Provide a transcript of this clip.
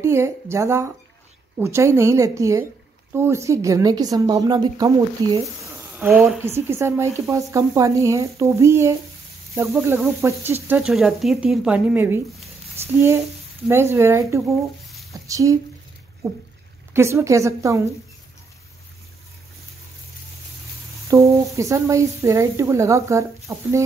है, ज़्यादा ऊंचाई नहीं लेती है, तो इसके गिरने की संभावना भी कम होती है। और किसी किसान भाई के पास कम पानी है तो भी ये लगभग लगभग 25 टच हो जाती है 3 पानी में भी। इसलिए मैं इस वैरायटी को अच्छी किस्म कह सकता हूँ। तो किसान भाई इस वैरायटी को लगाकर अपने।